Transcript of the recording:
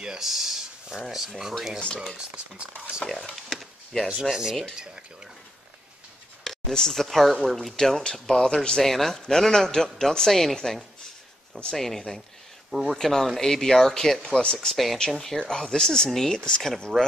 Yes. All right, some fantastic. Crazy bugs. This one's awesome. Yeah. Yeah, isn't that neat? Spectacular. This is the part where we don't bother Xanna. No, no, no, don't say anything. Don't say anything. We're working on an ABR kit plus expansion here. Oh, this is neat. This kind of